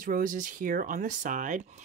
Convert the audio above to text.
Roses here on the side.